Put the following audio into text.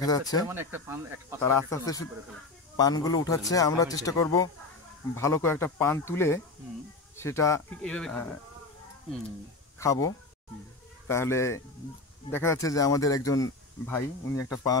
দেখা যাচ্ছে মানে একটা পান, তারা আস্তে আস্তে পানগুলো উঠাচ্ছে। আমরা চেষ্টা করব ভালো করে একটা পান তুলে সেটা খাবো। তাহলে দেখা যাচ্ছে যে আমাদের একজন ভাই, উনি একটা পান।